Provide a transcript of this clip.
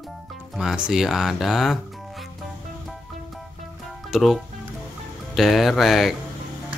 Masih ada truk derek.